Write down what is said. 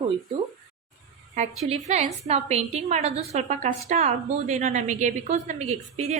ಹೋಯಿತು. Actually friends, ನಾವು painting ಮಾಡೋದು ಸ್ವಲ್ಪ ಕಷ್ಟ ಆಗ್ಬೋದೇನೋ ನಮಗೆ, because ನಮಗೆ ಎಕ್ಸ್ಪೀರಿಯನ್ಸ್.